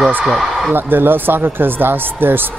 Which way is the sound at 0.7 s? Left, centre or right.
Right.